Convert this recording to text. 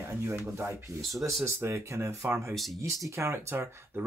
A New England IPA. So this is the kind of farmhousey yeasty character, the